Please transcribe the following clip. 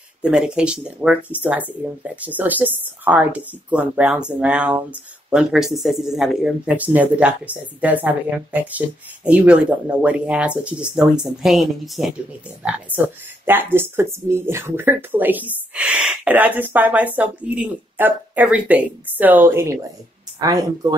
The medication didn't work. He still has an ear infection. So it's just hard to keep going rounds and rounds. One person says he doesn't have an ear infection. The other doctor says he does have an ear infection. And you really don't know what he has, but you just know he's in pain and you can't do anything about it. So that just puts me in a weird place. And I just find myself eating up everything. So anyway, I am going.